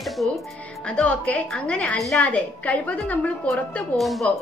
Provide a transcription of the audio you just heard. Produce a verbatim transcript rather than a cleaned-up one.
പോവും, അതൊക്കെ. അങ്ങനെ അല്ലാതെ കഴിവതും നമ്മൾ പുറത്ത് പോകുമ്പോൾ.